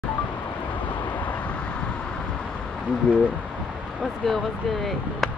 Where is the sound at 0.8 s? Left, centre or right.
Left.